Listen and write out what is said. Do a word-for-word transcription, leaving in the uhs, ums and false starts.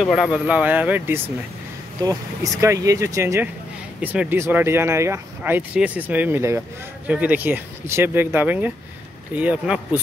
बड़ा बदलाव आया है भाई डिस्क में। तो इसका ये जो चेंज है, इसमें डिस्क वाला डिज़ाइन आएगा, I three S इसमें भी मिलेगा, क्योंकि देखिए पीछे ब्रेक दाबेंगे तो ये अपना पुश।